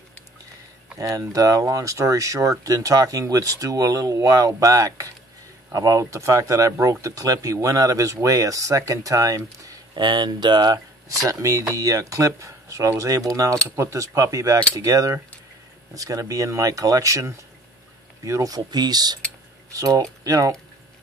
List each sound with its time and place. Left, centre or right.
0.9 s speech: right
9.9 s speech: right
11.2 s speech: right
19.7 s speech: right